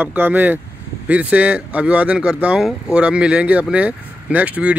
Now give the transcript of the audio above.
आपका मैं फिर से अभिवादन करता हूं और अब मिलेंगे अपने नेक्स्ट वीडियो।